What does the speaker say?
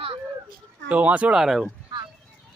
तो वहाँ से उड़ा रहे हो? हाँ।